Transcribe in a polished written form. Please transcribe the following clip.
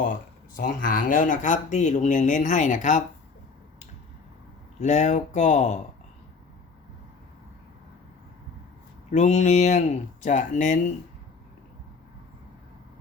สองหางแล้วนะครับ ที่ลุงเนียงเน้นให้นะครับ แล้วก็ ลุงเนียงจะเน้น